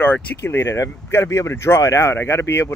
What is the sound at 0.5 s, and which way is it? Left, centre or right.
Speech, left.